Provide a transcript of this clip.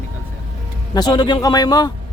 Nasunog yung kamay mo?